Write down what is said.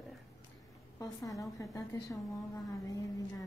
با سلام خدمت شما و همه.